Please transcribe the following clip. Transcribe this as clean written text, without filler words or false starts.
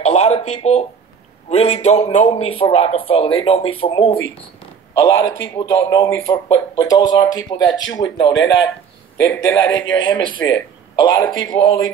A lot of people really don't know me for Roc-A-Fella. They know me for movies. A lot of people don't know me for, but those aren't people that you would know. They're not in your hemisphere. A lot of people only